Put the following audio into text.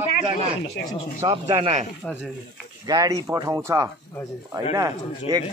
सबजना गाडी पठाउँछ होइन। एक।